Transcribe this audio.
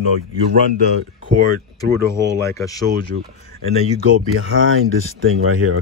You run the cord through the hole like I showed you, and then you go behind this thing right here.